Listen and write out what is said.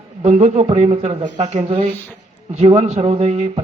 बंधुत्व प्रेमित्र दत्ता केंजळे, जीवन सर्वोदयी.